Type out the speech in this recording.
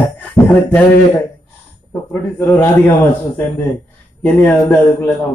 எனக்கு தேவையே இல்லை. ப்ரொடியூசரும் ராதிகா மாஸ்டரும் சேர்ந்து என்னைய வந்து அதுக்குள்ளெல்லாம்.